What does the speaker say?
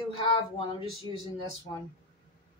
Have one. I'm just using this one.